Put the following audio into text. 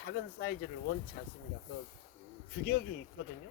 작은 사이즈를 원치 않습니다. 그 규격이 있거든요.